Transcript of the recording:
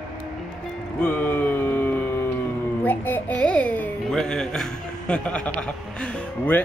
Whoa.